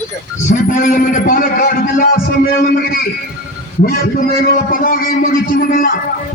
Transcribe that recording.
സിപിഐഎമ്മിന്റെ പാലക്കാട് ജില്ലാ സമ്മേളന നഗരി ഉയർത്തുന്നതിനുള്ള പതാകയും വഹിച്ചുകൊണ്ടുള്ള.